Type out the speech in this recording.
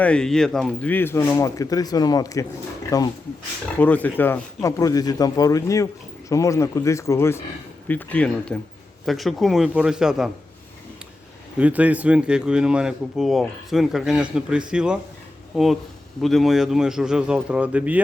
Є там дві свиноматки, три свиноматки, там поросяться на протязі там пару днів, що можна кудись когось підкинути. Так що кумові поросята від тієї свинки, яку він у мене купував. Свинка, звісно, присіла. От, будемо, я думаю, що вже завтра одіб'ємо.